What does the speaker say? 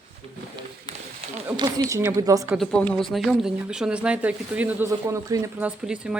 Посвідчення, будь ласка, до повного ознайомлення. Ви що, не знаєте, як відповідно до закону України про нас поліцію має